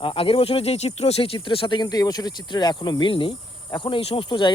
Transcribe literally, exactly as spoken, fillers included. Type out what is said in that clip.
আগের বছরের যেই চিত্র, সেই চিত্রের সাথে কিন্তু এবছরের চিত্রের এখনও মিল নেই। এখন এই সমস্ত জায়গা।